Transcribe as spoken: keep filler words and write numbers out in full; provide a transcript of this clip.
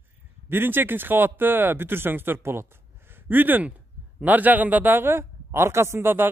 Биринчи, экинчи кабатты бүтүрсөңүздөр болот. Үйдүн нар жагында дагы, аркасында дагы.